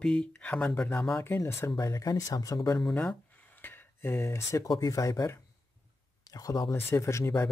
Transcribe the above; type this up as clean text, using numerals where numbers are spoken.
هەمان بەرنامەکەین لەسەر موبایلەکانی سامسۆنگ. بەنمونە سێ کۆپی ڤایبەر، یاخود با بڵێن سێ version ی.